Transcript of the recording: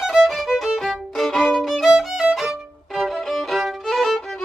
(no speech)